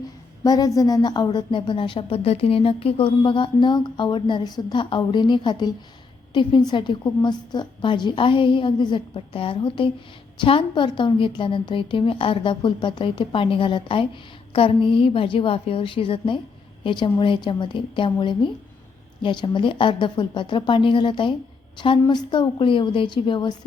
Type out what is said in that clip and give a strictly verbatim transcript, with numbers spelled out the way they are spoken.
बऱ्याच जणांना आवडत नाही, पण अशा पद्धतीने नक्की करून बघा. न आवडणारेसुद्धा आवडीने खातील. टिफिनसाठी खूप मस्त भाजी आहे ही, अगदी झटपट तयार होते. छान परतवून घेतल्यानंतर इथे मी अर्धा फुलपात्र इथे पाणी घालत आहे, कारण ही भाजी वाफेवर शिजत नाही याच्यामुळे ह्याच्यामध्ये त्यामुळे मी याच्यामध्ये अर्ध फुलपात्र पाणी घालत आहे. छान मस्त उकळी येऊ द्यायची व्यवस्थित.